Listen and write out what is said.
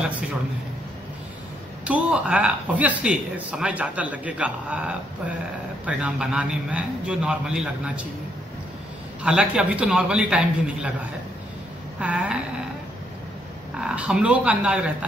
अलग से जोड़ने हैं। तो ऑब्वियसली समय ज़्यादा लगेगा परिणाम बनाने में, जो नॉर्मली लगना चाहिए। हालांकि अभी तो नॉर्मली टाइम भी नहीं लगा है। हम लोगों का अंदाज रहता।